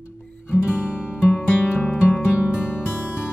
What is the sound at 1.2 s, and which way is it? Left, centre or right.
Music, left.